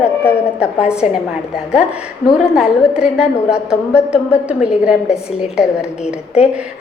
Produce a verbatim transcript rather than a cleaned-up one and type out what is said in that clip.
ರಕ್ತವನ್ನು ತಪಾಸಣೆ ಮಾಡಿದಾಗ ನೂರ ನಲ್ವತ್ತರಿಂದ ನೂರ ತೊಂಬತ್ತೊಂಬತ್ತು ಮಿಲಿಗ್ರಾಮ್ ಡೆಸಿಲೀಟರ್ವರೆಗೆ ಇರುತ್ತೆ.